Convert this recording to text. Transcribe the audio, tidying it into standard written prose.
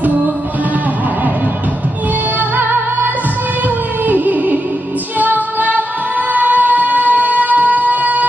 爱，也是为将来。